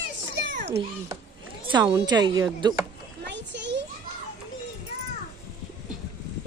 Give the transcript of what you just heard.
Sound చెయ్యొద్దు.